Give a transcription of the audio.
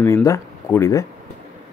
ಕೂಡಿದೆ.